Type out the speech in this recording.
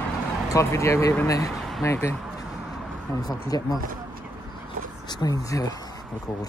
COD video here and there, maybe. And if I can get my screen to record.